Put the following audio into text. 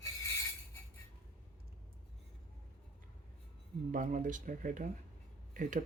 বাংলাদেশ লেখা এটা। এটা।